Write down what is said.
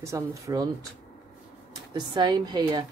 Is on the front. The same here.